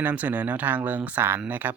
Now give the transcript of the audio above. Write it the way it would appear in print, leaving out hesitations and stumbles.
นำเสนอแนวทางเริงสารนะครับ